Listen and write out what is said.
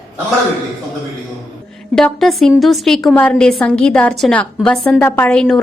നമ്മുടെ വീട്ടിലേക്ക്, സ്വന്തം വീട്ടിലേക്ക്. ഡോക്ടർ സിന്ധു ശ്രീകുമാറിന്റെ സംഗീതാർച്ചന, വസന്ത പഴയന്നൂർ.